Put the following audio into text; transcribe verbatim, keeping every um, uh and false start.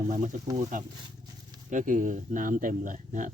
มาเมื่อสักครู่ครับ ก็คือน้ำเต็มเลยนะ